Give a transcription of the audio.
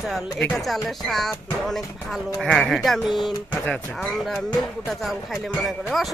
চাল, এটা চালের স্বাদ অনেক ভালো, ভিটামিন। আচ্ছা আচ্ছা। আমরা মিলকুটা চাল খাইলে মনে করে।